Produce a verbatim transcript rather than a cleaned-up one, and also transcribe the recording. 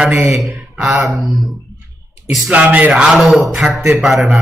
ইসলামের আলো থাকতে পারে না।